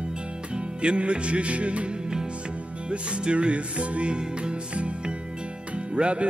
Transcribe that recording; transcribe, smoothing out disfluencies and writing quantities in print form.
In magicians' mysterious sleeves, rabbit.